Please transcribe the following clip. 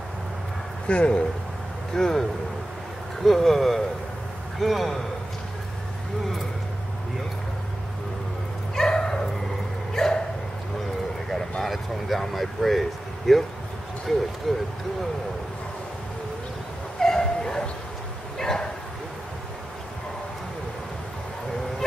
Good, good, good, good, good. Heel. Good, good, good. I got to monotone down my praise. Heel. Good, good, good. Good, good, good, good.